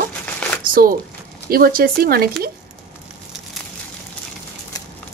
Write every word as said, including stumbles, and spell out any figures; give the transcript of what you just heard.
So ఇవి వచ్చేసి మనకి.